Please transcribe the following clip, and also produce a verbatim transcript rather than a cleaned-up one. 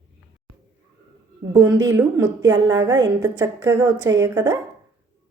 బూందీలు ముత్యాల్లాగా ఎంత చక్కగా వచ్చాయో కదా.